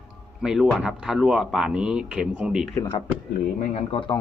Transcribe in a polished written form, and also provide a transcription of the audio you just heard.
ไม่รั่วนะครับ ถ้ารั่วป่านนี้เข็มคงดีดขึ้นนะครับ หรือไม่งั้นก็ต้อง